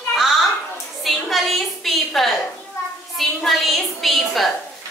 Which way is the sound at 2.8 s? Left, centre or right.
Left.